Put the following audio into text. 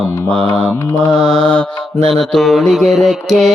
ಅಮ್ಮ ಅಮ್ಮ ನನ್ನ ತೋಳಿಗೆ ರೆಕ್ಕೆ.